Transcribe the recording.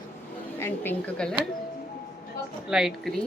And pink colour, light green.